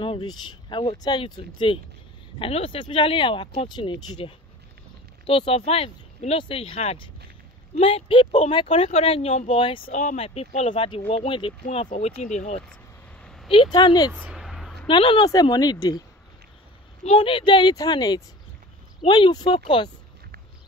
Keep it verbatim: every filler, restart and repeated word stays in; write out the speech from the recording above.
No reach. I will tell you today. I know say especially our country Nigeria, to survive, you know say e hard. My people, my correct correct young boys, all my people over the world, when they put on for wetin dey hot. Internet, na no know say money dey. Money dey internet. When you focus.